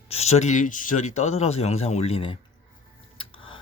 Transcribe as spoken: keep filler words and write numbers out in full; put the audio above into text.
주저리 주저리 떠들어서 영상 올리네.